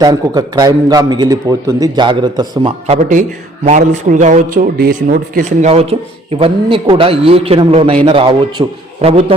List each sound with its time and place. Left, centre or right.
0.0 s a man's voice: centre